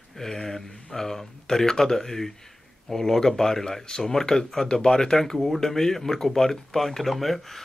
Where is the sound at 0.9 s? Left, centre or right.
Centre.